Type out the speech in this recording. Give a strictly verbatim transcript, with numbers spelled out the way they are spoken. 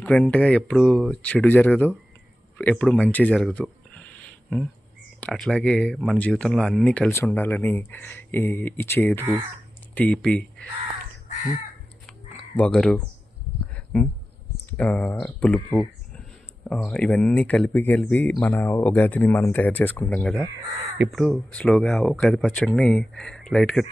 ఫ్రీక్వెంట్గా ఎప్పుడు చెడు జరగదు, ఎప్పుడు మంచి జరగదు. అట్లాగే మన జీవితంలో అన్నీ కలిసి ఉండాలని ఈ ఈ చేదు, తీపి, వగరు, పులుపు, ఇవన్నీ కలిపి కలిపి మన ఉగాదిని మనం తయారు చేసుకుంటాం కదా. ఇప్పుడు స్లోగా ఉగాది పచ్చడిని లైట్గా.